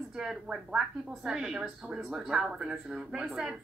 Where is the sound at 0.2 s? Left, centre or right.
Centre.